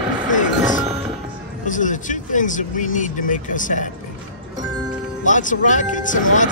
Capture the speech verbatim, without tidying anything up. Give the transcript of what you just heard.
Things. Those are the two things that we need to make us happy. Lots of rockets and lots.